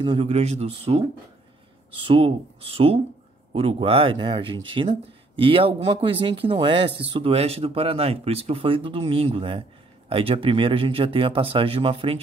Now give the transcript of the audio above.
No Rio Grande do Sul, Sul, Uruguai, né, Argentina, e alguma coisinha aqui no oeste, sudoeste do Paraná. Por isso que eu falei do domingo, né? Aí dia 1º a gente já tem a passagem de uma frente.